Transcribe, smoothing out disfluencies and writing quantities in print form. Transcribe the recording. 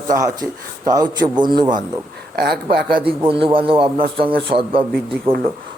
তা হচ্ছে বন্ধুবান্ধব। এক বা একাধিক বন্ধুবান্ধব আপনার সঙ্গে সদ্ভাব বৃদ্ধি করলো।